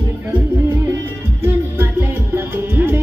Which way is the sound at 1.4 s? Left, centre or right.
Right.